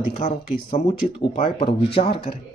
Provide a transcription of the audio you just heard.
अधिकारों के समुचित उपाय पर विचार करें।